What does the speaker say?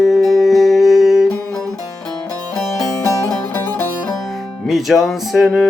Mi can sen.